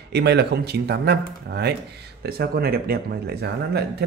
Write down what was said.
IMEI là 0985. Đấy. Tại sao con này đẹp đẹp mà lại giá nó lại thế?